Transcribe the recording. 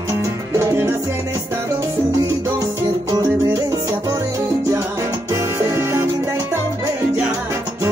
Yo que nací en Estados Unidos, siento reverencia por ella, por ser tan linda y tan bella.